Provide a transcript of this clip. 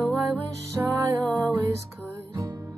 I wish I always could.